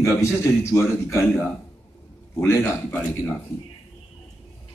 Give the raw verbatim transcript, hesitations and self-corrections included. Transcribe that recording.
Nggak bisa jadi juara di ganda, bolehlah dibalikin lagi.